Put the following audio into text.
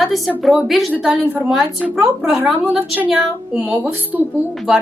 Про більш детальну інформацію про програму навчання, умови вступу,